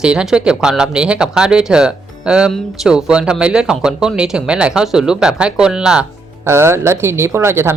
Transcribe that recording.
สีท่านช่วยเก็บความลับนี้ให้กับข้าด้วยเถอะ เอิมฉู่เฟิงทำไมเลือดของคนพวกนี้ถึงไม่ไหลเข้าสู่รูปแบบค่ายกลล่ะ เออ แล้วทีนี้พวกเราจะทำ